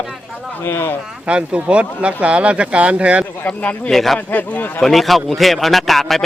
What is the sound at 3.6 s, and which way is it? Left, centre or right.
Speech, left.